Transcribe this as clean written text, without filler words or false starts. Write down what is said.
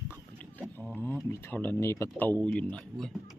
เข้าไปดูกันอ๋อ มีธรณีประตูอยู่หน่อยเว้ย